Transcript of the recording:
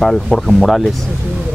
Jorge Morales.